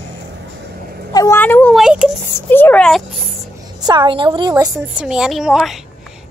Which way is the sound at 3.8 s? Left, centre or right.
Centre.